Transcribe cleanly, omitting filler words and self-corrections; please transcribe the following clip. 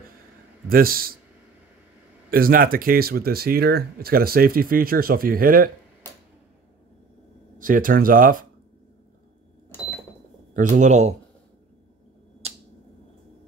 This is not the case with this heater. It's got a safety feature, so if you hit it, see, it turns off. There's a little